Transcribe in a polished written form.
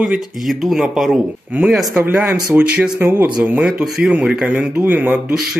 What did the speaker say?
Еду на пару. Мы оставляем свой честный отзыв, мы эту фирму рекомендуем от души.